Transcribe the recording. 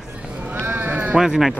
Wednesday night.